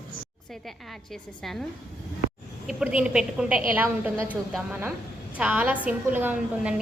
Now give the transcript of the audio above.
అయితే యాడ్ చేసేసాను. ఇప్పుడు దీన్ని పెట్టుకుంటే ఎలా ఉంటుందో చూద్దాం మనం. చాలా సింపుల్గా ఉంటుందండి.